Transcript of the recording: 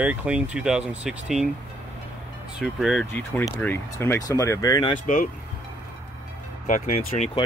Very clean 2016 Super Air G23. It's gonna make somebody a very nice boat. If I can answer any questions.